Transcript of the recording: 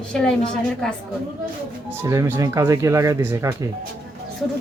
সেলাই মেশিনের কাজ করে। সেলাই মেশিনের কাজে কি লাগাই দিছে কাকে? ছোট।